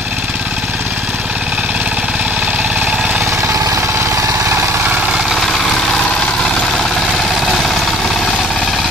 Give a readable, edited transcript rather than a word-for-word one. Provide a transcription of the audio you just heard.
(no speech)